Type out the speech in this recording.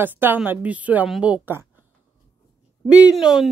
Star na biso ya mboka bino.